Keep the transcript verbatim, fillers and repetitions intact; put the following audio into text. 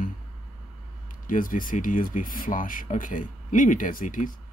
U S B C to U S B flash. Okay, leave it as it is.